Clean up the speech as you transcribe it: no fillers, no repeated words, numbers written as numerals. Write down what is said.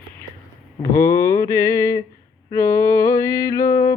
ভরে রইল।